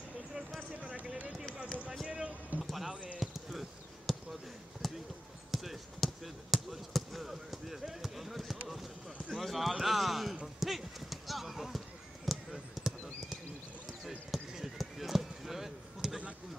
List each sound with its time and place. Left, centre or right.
2.0 s a sound: right
2.6 s clip-clop: centre
3.2 s basketball bounce: centre
9.3 s clip-clop: centre
10.4 s horse: centre
12.3 s basketball bounce: centre
14.0 s basketball bounce: centre